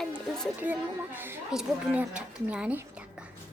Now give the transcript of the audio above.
Özür dilerim ama mecbur bunu yapacaktım yani. Bir dakika.